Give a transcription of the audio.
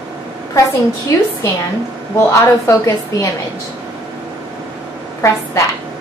Pressing QScan will autofocus the image. Press that.